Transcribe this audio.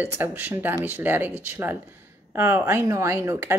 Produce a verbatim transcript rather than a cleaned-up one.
ፀጉርሽን damage ሊያደርግ ይችላል። I know, I know.